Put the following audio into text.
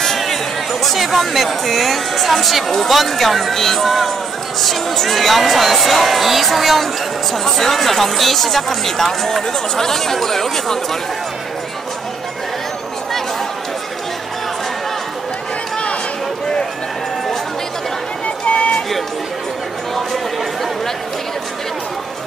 7번 매트 35번 경기 신주영 선수, 이소영 선수 경기 시작합니다. 사장님 보다 여기서 하는데 말이죠.